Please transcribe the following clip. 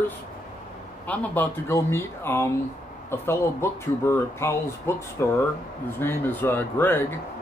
I'm about to go meet a fellow booktuber at Powell's Bookstore. His name is Greg.